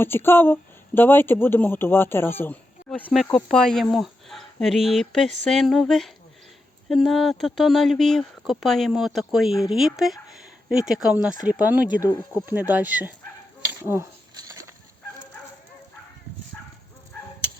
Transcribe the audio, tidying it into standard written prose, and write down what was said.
Цікаво, давайте будемо готувати разом. Ось ми копаємо ріпи синові на Львів. Копаємо отакої ріпи. Дивіться, яка у нас ріпа. Ну, діду, копни далі. О.